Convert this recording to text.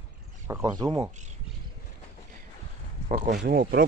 Para consumo. Para consumo propio.